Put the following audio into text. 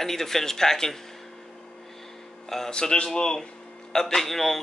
I need to finish packing. So there's a little update, you know,